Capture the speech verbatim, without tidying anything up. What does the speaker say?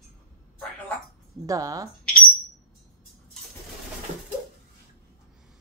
Да.